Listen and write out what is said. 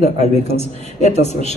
Albicans. Это совершенно